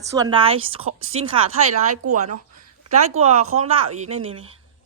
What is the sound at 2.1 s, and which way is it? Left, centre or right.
Speech, right.